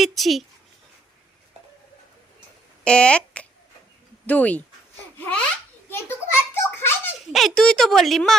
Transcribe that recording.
দিচ্ছি। 1 2। হ্যাঁ, এটুকু ভাত কেউ খায় নাকি? এই তুই তো বললি মা।